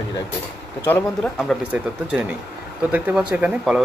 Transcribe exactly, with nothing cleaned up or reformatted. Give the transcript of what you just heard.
রাখবে। তো চলো বন্ধুরা, আমরা বিস্তারিত তথ্য জেনে নিই। তো দেখতে পাচ্ছ এখানে।